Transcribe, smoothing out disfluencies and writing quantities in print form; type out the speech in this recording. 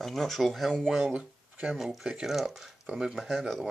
I'm not sure how well the camera will pick it up if I move my hand out of the way.